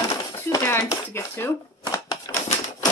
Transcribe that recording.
Two bags to get to.